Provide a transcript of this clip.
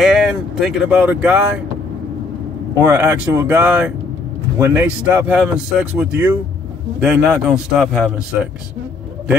And thinking about a guy or an actual guy, when they stop having sex with you, they're not going to stop having sex. They